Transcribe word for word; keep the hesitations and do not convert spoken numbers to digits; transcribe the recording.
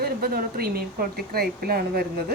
വരുമ്പോൾ നമ്മുടെ premium quality ക്രൈപ്പിലാണ് വരുന്നത്.